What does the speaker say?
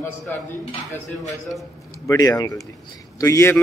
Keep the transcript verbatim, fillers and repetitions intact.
नमस्कार जी, कैसे हो भाई साहब? बढ़िया अंकल जी। तो ये।